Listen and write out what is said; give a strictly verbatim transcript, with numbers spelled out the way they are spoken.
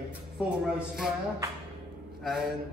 Four row sprayer and